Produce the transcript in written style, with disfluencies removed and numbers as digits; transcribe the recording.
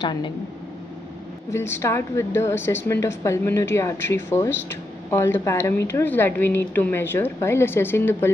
We'll start with the assessment of pulmonary artery first. All the parameters that we need to measure while assessing the